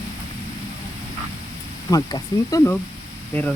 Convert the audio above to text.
Magkasing tunog pero